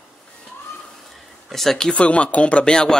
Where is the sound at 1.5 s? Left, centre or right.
Centre.